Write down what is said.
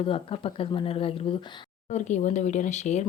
ಅಕ್ಕಪಕ್ಕದ ಮನೆಯವ್ರಿಗಾಗಿರ್ಬೋದು, ಅವ್ರಿಗೆ ಈ ಒಂದು ವಿಡಿಯೋನ ಶೇರ್.